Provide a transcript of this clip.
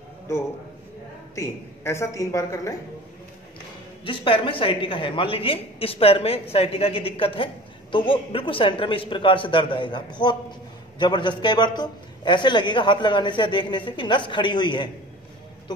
2 3, ऐसा 3 बार करना है। जिस पैर में साइटिका है, मान लीजिए इस पैर में साइटिका की दिक्कत है, तो वो बिल्कुल सेंटर में इस प्रकार से दर्द आएगा, बहुत जबरदस्त। कई बार तो ऐसे लगेगा हाथ लगाने से या देखने से कि नस खड़ी हुई है। तो